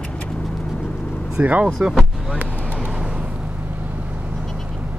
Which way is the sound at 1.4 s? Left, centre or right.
Right.